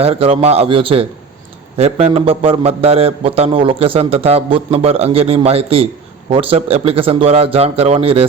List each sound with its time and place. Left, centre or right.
0.0 s a man's voice: right